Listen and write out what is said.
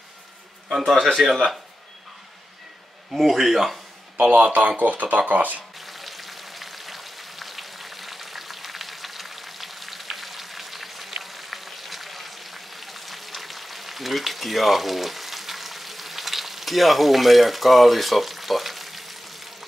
Antaa se siellä muhia. Palataan kohta takaisin. Nyt kiehuu. Kiehuu meidän kaalisoppa.